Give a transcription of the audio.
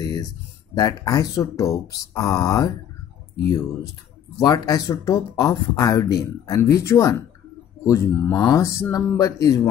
That isotopes are used. What isotope of iodine and which one? Whose mass number is